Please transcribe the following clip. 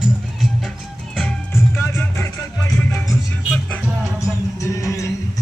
ಕಾವ್ಯಕ್ಕೆ ಕಲ್ಪ ಇಡು ಶಿಲ್ಪಕ್ಕೆ.